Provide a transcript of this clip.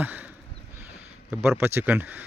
बर्फा chicken.